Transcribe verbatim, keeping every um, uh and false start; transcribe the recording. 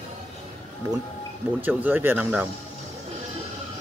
bốn, bốn triệu rưỡi Việt Nam đồng.